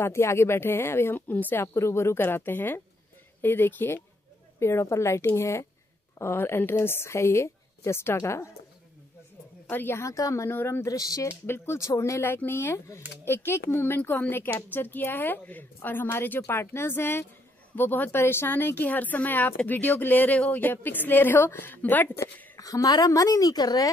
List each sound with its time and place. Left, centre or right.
0.0 s speech: left
1.7 s speech: left
4.6 s speech: left
9.7 s speech: left
10.0 s speech: left
10.5 s speech: left
10.9 s a woman's voice: left
11.2 s speech: left
22.6 s a woman's voice: left